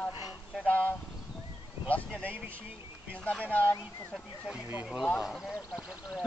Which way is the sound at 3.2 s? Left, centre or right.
Centre.